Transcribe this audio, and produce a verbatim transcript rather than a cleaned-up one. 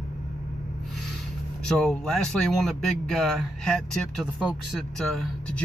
So lastly, I want a big uh, hat tip to the folks at uh, to